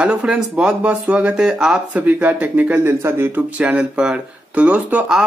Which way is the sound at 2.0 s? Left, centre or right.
Right.